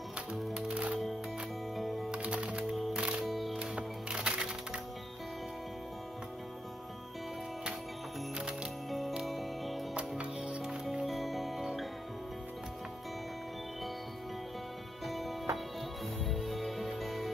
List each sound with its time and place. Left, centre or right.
0.3 s music: right
2.0 s music: right
3.3 s music: centre
3.5 s music: right
9.2 s music: centre
10.6 s music: centre
11.1 s music: centre
15.0 s music: centre